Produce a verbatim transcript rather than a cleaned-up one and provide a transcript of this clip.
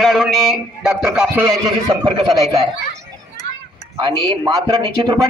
खेळाडूंनी डॉक्टर कापसे यांच्याशी संपर्क साधायचा आहे आणि मात्र निश्चित रूपाने.